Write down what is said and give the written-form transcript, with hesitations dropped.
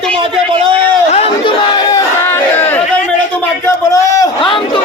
तुम आगे बढ़ो, हम तुम्हारे साथ हैं। मेरे तुम आगे बढ़ो। हम।